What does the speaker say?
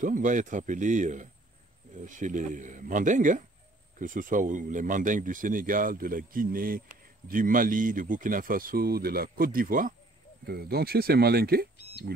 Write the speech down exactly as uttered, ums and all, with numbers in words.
Homme va être appelé euh, chez les Mandingues, hein, que ce soit les Mandingues du Sénégal, de la Guinée, du Mali, du Burkina Faso, de la Côte d'Ivoire. Euh, donc chez ces Malinké, ou